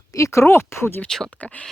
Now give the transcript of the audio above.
І кропу, дівчатка.